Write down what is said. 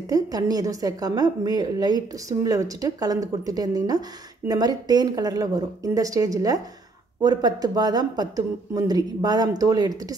தண்ணி எதுவும் சேர்க்காம லைட் சிம்மில் வச்சுட்டு கலந்து கொடுத்துட்டே இருந்திங்கன்னா இந்த மாதிரி தேன் கலரில் வரும். இந்த ஸ்டேஜில் ஒரு 10 பாதாம் 10 முந்திரி பாதாம் தோல் எடுத்துகிட்டு.